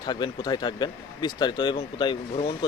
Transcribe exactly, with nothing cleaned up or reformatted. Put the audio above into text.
থাকবেন, কোথায় থাকবেন বিস্তারিত এবং কোথায় ভ্রমণ।